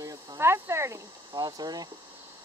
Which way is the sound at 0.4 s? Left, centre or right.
Right.